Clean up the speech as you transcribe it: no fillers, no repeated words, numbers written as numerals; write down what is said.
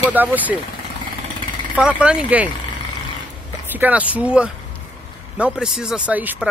Vou dar a você. Fala pra ninguém. Fica na sua. Não precisa sair